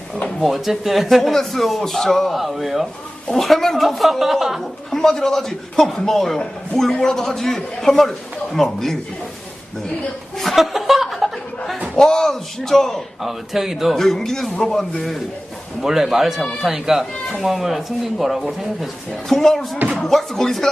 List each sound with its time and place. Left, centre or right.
0.4 s speech: centre
4.9 s a man's voice: centre
10.3 s chuckle: centre
11.9 s a man's voice: centre
13.2 s speech: centre
13.9 s a man's voice: centre
15.8 s speech: centre
19.3 s a man's voice: centre